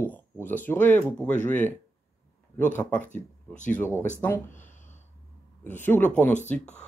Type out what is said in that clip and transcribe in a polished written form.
Pour vous assurer, vous pouvez jouer l'autre partie, 6 euros restants, sur le pronostic.